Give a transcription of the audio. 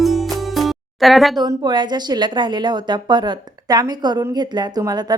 तर आता दोन पोळ्या ज्या शिल्लक राहिलेल्या होत्या परत, त्या मी करून घेतल्या. तुम्हाला तर.